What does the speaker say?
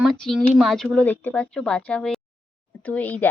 আমার চিংড়ি মাছগুলো দেখতে পাচ্ছ বাছা হয়ে। তো এই।